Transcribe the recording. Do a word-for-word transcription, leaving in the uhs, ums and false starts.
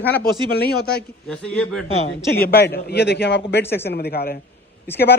दिखाना पॉसिबल नहीं होता है कि। जैसे ये बेड देखिए कितना हाँ चलिए बेड, ये खूबसूरत बेड है। देखिए हम आपको बेड सेक्शन में दिखा रहे हैं। इसके बारे।